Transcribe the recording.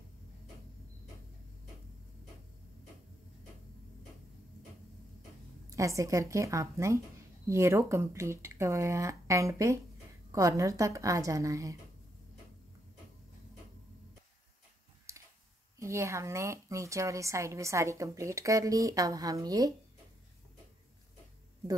ऐसे करके आपने ये रो कंप्लीट एंड पे कॉर्नर तक आ जाना है। ये हमने नीचे वाली साइड भी सारी कंप्लीट कर ली। अब हम ये।